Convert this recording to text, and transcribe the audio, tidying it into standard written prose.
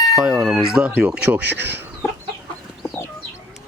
Hayvanımızda yok çok şükür.